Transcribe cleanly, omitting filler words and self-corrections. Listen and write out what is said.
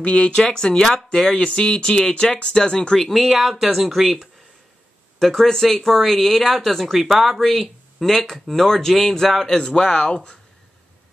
BHX, and yep, there you see THX doesn't creep me out, doesn't creep the Chris 8488 out, doesn't creep Aubrey, Nick, nor James out as well.